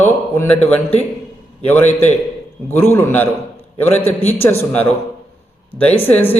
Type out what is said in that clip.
ఉన్నటువంటి ఎవరైతే గురువులు ఉన్నారో, ఎవరైతే టీచర్స్ ఉన్నారో, దయచేసి.